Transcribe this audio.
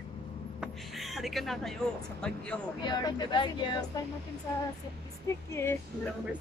Halika na kayo sa Baguio. We are in the Baguio. First time natin sa selfie stick eh. First.